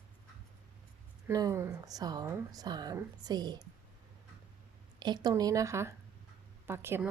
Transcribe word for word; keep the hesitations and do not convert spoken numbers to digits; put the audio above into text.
หนึ่ง สอง สาม สี่ X ตรงนี้นะคะ ปักเข็ม